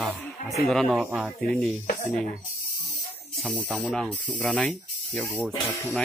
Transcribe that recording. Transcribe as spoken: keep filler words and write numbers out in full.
Asin dorano tini ni sini samung tangmano ang phunukgranai yogo thunai.